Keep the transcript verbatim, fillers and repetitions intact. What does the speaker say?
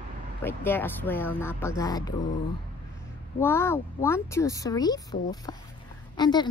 Right there as well, napagad. Oh. Wow, one, two, three, four, five. And then.